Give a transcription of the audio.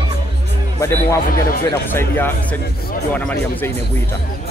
Badde muwanvu nnyo ne gugenda ku side ya St. Joanna Maria Muzeyi ne guyita.